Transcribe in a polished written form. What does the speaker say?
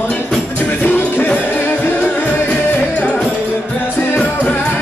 If you can, yeah. Said alright.